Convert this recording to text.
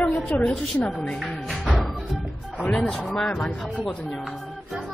협조를 해주시나 보네. 원래는 정말 많이 바쁘거든요.